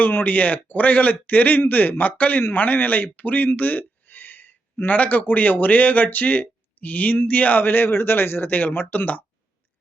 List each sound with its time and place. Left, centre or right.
0.0 s speech: left